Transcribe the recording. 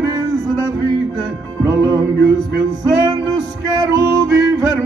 Da vida, prolongue os meus anos, quero viver.